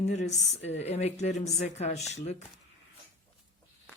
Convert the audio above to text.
Emeklerimize karşılık.